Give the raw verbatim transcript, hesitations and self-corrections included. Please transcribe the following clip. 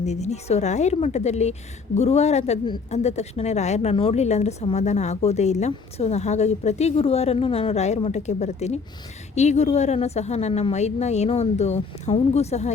ಬಂದಿದ್ದೀನಿ. ಸೊ ರಾಯರ ಮಠದಲ್ಲಿ ಗುರುವಾರ ಅಂತ ಅಂದ ತಕ್ಷಣವೇ ರಾಯರನ್ನ ನೋಡಲಿಲ್ಲ ಅಂದರೆ ಸಮಾಧಾನ ಆಗೋದೇ ಇಲ್ಲ. ಸೊ ಹಾಗಾಗಿ ಪ್ರತಿ ಗುರುವಾರನೂ ನಾನು ರಾಯರ ಮಠಕ್ಕೆ ಬರ್ತೀನಿ. ಈ ಗುರುವಾರನೂ ಸಹ ನನ್ನ ಮೈದನ ಏನೋ ಒಂದು ಅವನಿಗೂ ಸಹ.